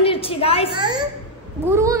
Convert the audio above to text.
வந்துருச்சு காய்ஸ். குரு.